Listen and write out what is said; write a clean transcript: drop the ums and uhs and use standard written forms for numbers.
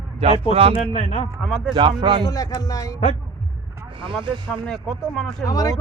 জাফরান। নেন নাই না? আমাদের জাফরান। সামনে লেখার নাই। আমাদের সামনে কত মানুষের।